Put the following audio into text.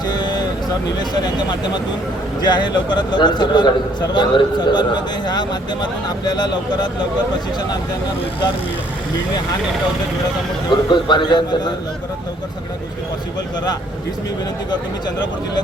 Sir Nilesh sir यांच्या माध्यमातून जे आहे लवकरात लवकर सर्वांमध्ये ह्या माध्यमातून आपल्याला लवकरात लवकर प्रशिक्षणार्थ्यांना रोजगार मिळणे हा नेमका उद्देश डोळ्यासमोर ठेवून आम्हाला लवकरात लवकर सगळ्या गोष्टी पॉसिबल करा, हीच मी विनंती करतो. मी चंद्रपूर जिल्ह्यात.